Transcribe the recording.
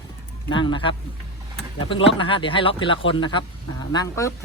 นั่งนะครับ อย่าเพิ่งล็อกนะฮะเดี๋ยวให้ล็อกทีละคนนะครับนั่งปุ๊บ